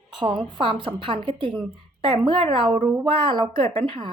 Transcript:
ของความสัมพันธ์ก็จริง แต่เมื่อเรารู้ว่าเราเกิดปัญหา